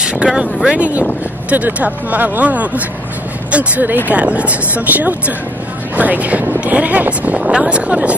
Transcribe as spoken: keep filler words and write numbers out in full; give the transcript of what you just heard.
Scream to the top of my lungs until they got me to some shelter. Like, dead ass. Y'all, it's cold as